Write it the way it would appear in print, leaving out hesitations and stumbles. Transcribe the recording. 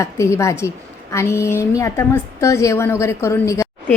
लागते ही भाजी. आणि मी आता मस्त जेवण वगैरे करून निघाले.